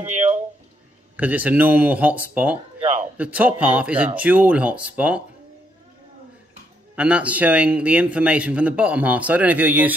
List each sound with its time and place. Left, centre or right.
0.0 s a sound: right
1.1 s a man's voice: centre
7.0 s a man's voice: centre